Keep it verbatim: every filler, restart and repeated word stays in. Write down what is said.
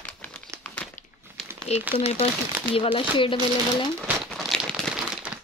एक तो मेरे पास ये वाला शेड अवेलेबल है।